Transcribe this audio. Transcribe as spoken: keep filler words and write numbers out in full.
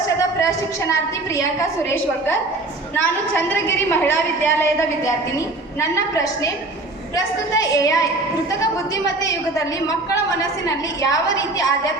ವರ್ಷದ ಪ್ರಶಿಕ್ಷಣಾರ್ಥಿ ಪ್ರಿಯಾಂಕಾ ಸುರೇಶ್ ವಗ್ಗರ್. ನಾನು ಚಂದ್ರಗಿರಿ ಮಹಿಳಾ ವಿದ್ಯಾಲಯದ ವಿದ್ಯಾರ್ಥಿನಿ. ನನ್ನ ಪ್ರಶ್ನೆ, ಪ್ರಸ್ತುತ ಎ I, ಕೃತಕ ಬುದ್ಧಿಮತ್ತೆ ಯುಗದಲ್ಲಿ ಮಕ್ಕಳ ಮನಸ್ಸಿನಲ್ಲಿ ಯಾವ ರೀತಿ ಆಧ್ಯಾತ್ಮಿಕ.